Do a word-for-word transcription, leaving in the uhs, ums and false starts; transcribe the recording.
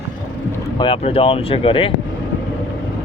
હવે આપણે જવાનું છે ઘરે.